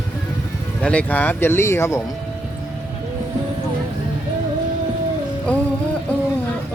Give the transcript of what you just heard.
ได้เลยครับเยลลี่ครับผม โอ้โอ้